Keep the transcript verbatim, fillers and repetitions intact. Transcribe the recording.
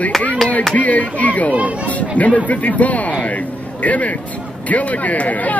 The A Y B A Eagles, number fifty-five, Emmett Gilligan.